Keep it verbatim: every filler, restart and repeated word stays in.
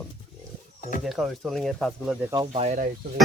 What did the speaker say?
তুমি দেখাও, ইনস্টলিং এর কাজগুলো দেখাও, বাইরে ইনস্টলিং।